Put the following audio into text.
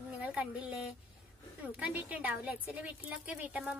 നിങ്ങൾ കണ്ടില്ലേ? കണ്ടിട്ടുണ്ടാവില്ലേ? ചില വീട്ടിലൊക്കെ വീട്ടമ്മ.